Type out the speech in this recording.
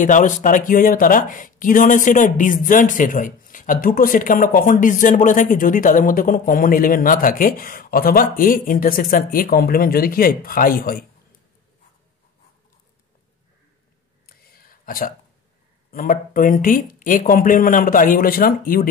তাহলে তারা কি হয়ে যাবে? তারা কি ধরনের সেট হয়? ডিসজয়েন্ট সেট হয়। আর দুটো সেটকে আমরা কখন ডিসজয়েন্ট বলে থাকি? যদি তাদের মধ্যে কোনো কমন এলিমেন্ট না থাকে, অথবা A intersection A complement যদি কি হয়? ফাই হয়। আচ্ছা, নাম্বার 20, এ কমপ্লিমেন্ট মানে আমরা তো আগেই বলেছিলাম ইউ।